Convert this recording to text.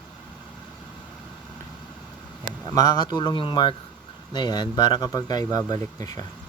Yan. Makakatulong yung mark na yan para kapag ka ibabalik na siya.